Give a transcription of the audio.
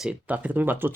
তার থেকে তুমি মাত্র